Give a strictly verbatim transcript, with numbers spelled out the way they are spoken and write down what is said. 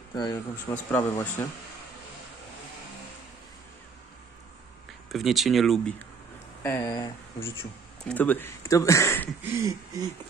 Tak, jakąś ma sprawę właśnie. Pewnie cię nie lubi. Eee, w życiu. Kto by... Kto by...